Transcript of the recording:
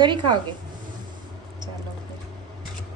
ही खाओगे? चलो फिर।